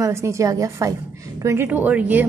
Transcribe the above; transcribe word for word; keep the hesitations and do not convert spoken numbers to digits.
हमारे पास नीचे आ गया five twenty two और ये।